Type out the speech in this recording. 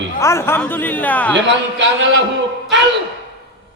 আলহামদুলিল্লাহ। লিমান কানা লাহু কলব।